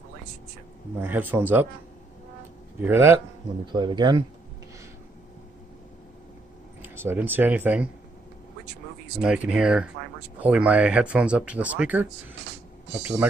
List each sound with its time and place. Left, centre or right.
1.0 s speech: centre
2.8 s speech: centre
6.8 s speech: centre
9.2 s speech: centre